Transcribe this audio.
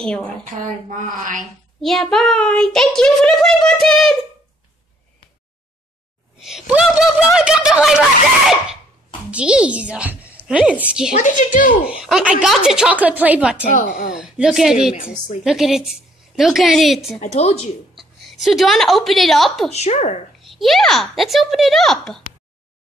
Here. Okay, bye. Yeah, bye. Thank you for the play button. Blah, blah, blah, I got the play button! Jeez. I didn't scare. What did you do? I got the chocolate play button. Oh. Look at it. Look at it. Look at it. I told you. So do you want to open it up? Sure. Yeah, let's open it up.